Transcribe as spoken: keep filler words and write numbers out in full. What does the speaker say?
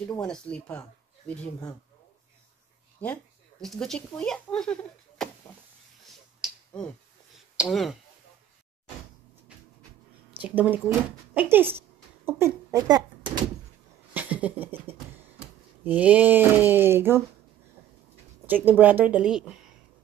You don't wanna sleep, huh? With him, huh? Yeah? Let's go check Kuya. mm. Mm. Check naman ni Kuya. Like this. Open. Like that. Yay! Go. Check the brother. Dali.